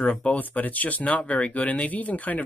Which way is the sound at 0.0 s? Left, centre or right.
Left.